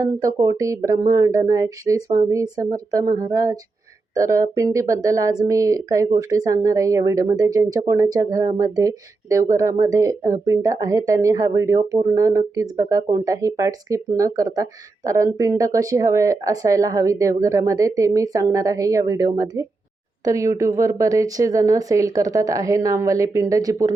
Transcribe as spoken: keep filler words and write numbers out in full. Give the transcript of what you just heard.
अनंत कोटी ब्रह्मांड नायक श्री स्वामी समर्थ महाराज. तर पिंडीबद्दल आज मी काही गोष्टी सांगणार आहे या व्हिडिओमध्ये. ज्यांच्या कोणाच्या घरामध्ये देवघरामध्ये पिंड आहे त्यांनी हा व्हिडिओ पूर्ण नक्कीच बघा, कोणताही पार्ट स्किप न करता, कारण पिंड कशी हवे असायला हवी देवघरामध्ये ते मी सांगणार आहे या व्हिडिओमध्ये. तर यूट्यूबवर बरेचसे जण सेल करतात आहे नामवाले पिंड, जी पूर्ण.